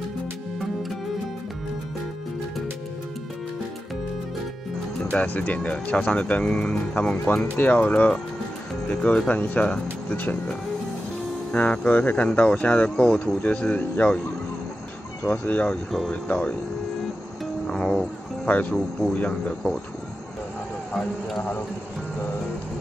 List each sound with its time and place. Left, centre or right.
5.1 s speech: left
7.0 s speech: left
11.5 s speech: left
15.2 s speech: left
15.7 s speech: centre
16.1 s speech: centre
17.6 s music: centre
18.7 s speech: centre
19.1 s speech: left
21.4 s speech: left